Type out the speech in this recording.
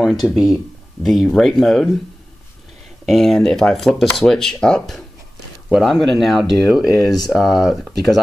Going to be the rate mode, and if I flip the switch up, what I'm going to now do is, because